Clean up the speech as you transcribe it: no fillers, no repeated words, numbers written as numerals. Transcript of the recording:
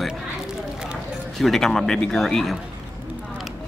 See what they got my baby girl eating.